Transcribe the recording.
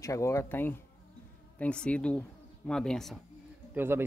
Agora tem sido uma bênção. Deus abençoe.